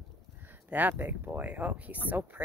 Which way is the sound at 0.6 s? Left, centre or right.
Right.